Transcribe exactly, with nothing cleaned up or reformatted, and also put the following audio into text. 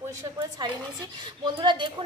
পরিষ্কার করে ছাড়িয়ে নিয়েছি। বন্ধুরা দেখুন।